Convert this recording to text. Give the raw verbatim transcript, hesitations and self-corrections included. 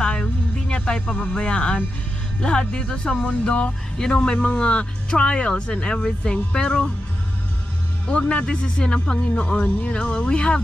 Tayo, hindi niya tayo pababayaan. Lahat dito sa mundo, you know, may mga trials and everything. Pero, huwag natin sisihin ang Panginoon. You know, we have